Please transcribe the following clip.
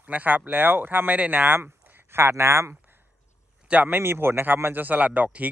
นะครับ แล้วถ้าไม่ได้น้ำขาดน้ำ จะไม่มีผลนะครับ มันจะสลัดดอกทิ้ง